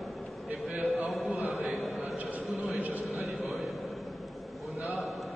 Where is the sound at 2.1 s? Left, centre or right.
Right.